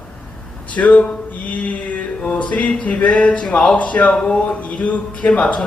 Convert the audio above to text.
즉, 이 3팁에 지금 9시하고 이렇게 맞춰.